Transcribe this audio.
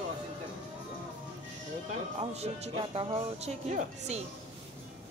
Whole thing. Oh shit, you got the whole chicken? Yeah. See.